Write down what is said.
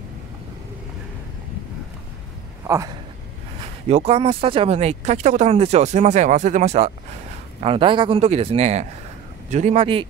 あ、横浜スタジアムね、一回来たことあるんですよ。すいません、忘れてました。大学の時ですね、ジュリマリ。